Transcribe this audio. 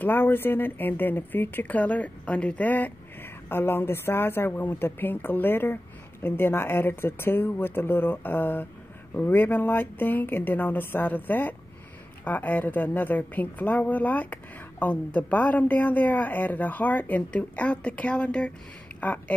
Flowers in it, and then the fuchsia color under that. Along the sides, I went with the pink glitter, and then I added the two with the little ribbon-like thing, and then on the side of that, I added another pink flower-like. On the bottom down there, I added a heart, and throughout the calendar, I